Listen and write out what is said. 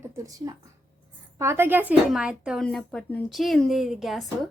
తుడిచిన పాత గ్యాస్ ఇది, మా అత్త ఉన్నప్పటి నుంచి ఉంది ఇది గ్యాస్.